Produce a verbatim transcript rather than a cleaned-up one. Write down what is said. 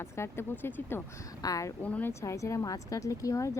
মাছ কাটতে বসেছি তো, আর উনুনে ছাই ছাড়া মাছ কাটলে কি হয়?